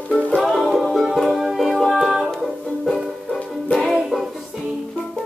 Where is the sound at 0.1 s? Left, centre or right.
Left.